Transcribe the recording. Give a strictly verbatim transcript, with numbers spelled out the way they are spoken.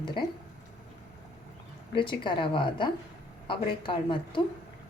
ಅಂದರೆ ರುಚಿಕರವಾದ ಅವರೆಕಾಳು ಮತ್ತು.